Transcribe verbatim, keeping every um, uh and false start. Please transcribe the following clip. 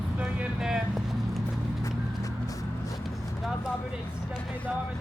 Dön yerine. Biraz daha böyle eksiklenmeye devam.